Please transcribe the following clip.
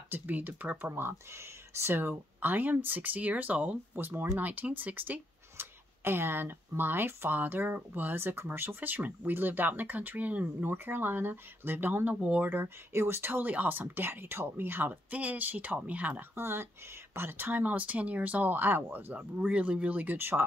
To be the Prepper Mom. So I am 60 years old, was born in 1960, and my father was a commercial fisherman. We lived out in the country in North Carolina, lived on the water. It was totally awesome. Daddy taught me how to fish. He taught me how to hunt. By the time I was 10 years old, I was a really, really good shot.